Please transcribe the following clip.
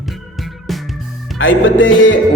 57.